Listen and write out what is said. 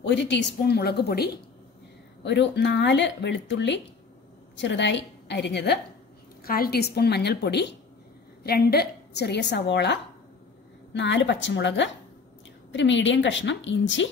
1 teaspoon മുളക് പൊടി, ഒരു 4 വെളുത്തുള്ളി ചെറുതായി അരിഞ്ഞത്, 1/4 ടീസ്പൂൺ മഞ്ഞൾപ്പൊടി, 2 ചെറിയ സവോള, 4 പച്ചമുളക്, ഒരു മീഡിയം കഷ്ണം ഇഞ്ചി.